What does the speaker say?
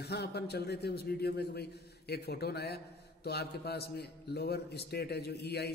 यहाँ अपन चल रहे थे उस वीडियो में कि भाई एक फोटोन आया तो आपके पास में लोअर स्टेट है जो EI।